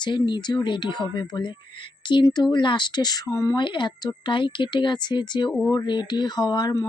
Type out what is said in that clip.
নিজেও রেডি হবে বলে, কিন্তু লাস্টের সময় এতটাই কেটে গেছে যে ও রেডি হওয়ার।